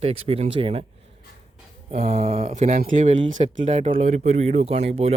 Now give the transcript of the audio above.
Experience ചെയ്യണേ. Financially well settled ആയിട്ടുള്ളവർ ഇപ്പോൾ ഒരു വീട് വെക്കുകയാണെങ്കിൽ പോലും.